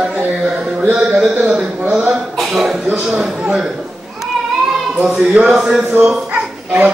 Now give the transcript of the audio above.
En la categoría de cadete en la temporada 98-99. Consiguió el ascenso a la